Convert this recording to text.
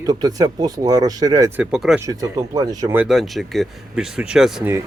Тобто ця послуга розширяється і покращується в тому плані, що майданчики більш сучасні.